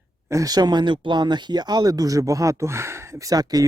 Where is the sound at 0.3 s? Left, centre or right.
Right.